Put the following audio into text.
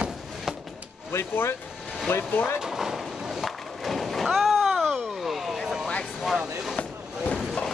Wait for it. Wait for it. Oh! There's a black swan.